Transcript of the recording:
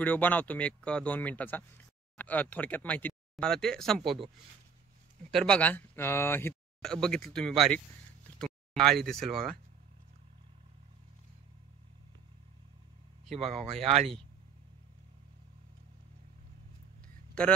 Video बनवतो मी एक 2 मिनिटाचा, थोडक्यात माहिती मला ते संपवतो. तर बघा, ही बघितलं तुम्ही बारीक तर तुम्हाला आळी दिसेल बघा, ही बघा ही आळी. तर.